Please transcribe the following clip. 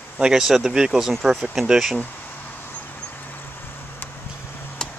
Like I said, the vehicle's in perfect condition.